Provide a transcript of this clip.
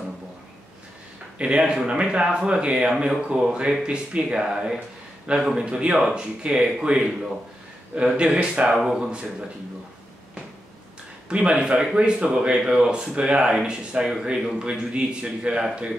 Buoni. Ed è anche una metafora che a me occorre per spiegare l'argomento di oggi, che è quello del restauro conservativo. Prima di fare questo vorrei però superare, è necessario credo, un pregiudizio di carattere